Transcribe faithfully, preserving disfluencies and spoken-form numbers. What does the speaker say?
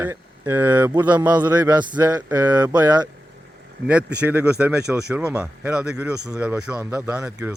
Ee, buradan manzarayı ben size e, bayağı net bir şekilde göstermeye çalışıyorum ama herhalde görüyorsunuz galiba, şu anda daha net görüyorsunuz.